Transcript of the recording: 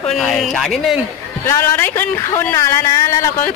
คุณ ถ่ายฉากนิดนึง เราได้ขึ้นมาแล้วนะ แล้วเราก็